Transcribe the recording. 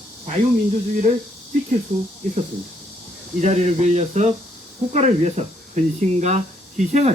자유민주주의를 지킬 수 있었습니다. 이 자리를 빌려서 국가를 위해서 헌신과 희생을.